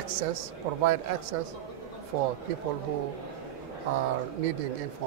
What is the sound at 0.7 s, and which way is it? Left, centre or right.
Speech, right.